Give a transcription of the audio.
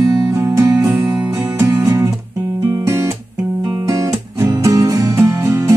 (no speech)